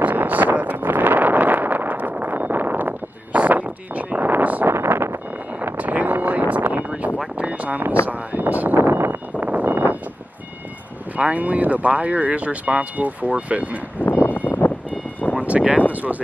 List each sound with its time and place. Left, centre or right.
0.0 s wind noise: right
4.6 s vehicle: right
5.8 s vehicle: right
7.3 s a sound: right
9.4 s vehicle: right
11.1 s speech: right
14.0 s a sound: left
15.3 s a sound: right
15.9 s speech: right